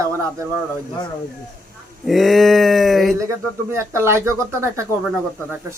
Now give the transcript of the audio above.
আমার হাতের 12টা বাজছে। এই লেগে তো তুমি একটা লাইকও করতে না, একটা কমেন্টও করতে না, একটা।